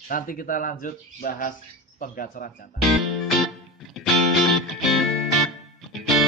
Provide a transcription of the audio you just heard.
Nanti kita lanjut bahas penggacoran jantan.